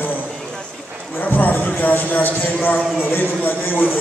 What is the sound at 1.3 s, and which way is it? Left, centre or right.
A man's voice, left.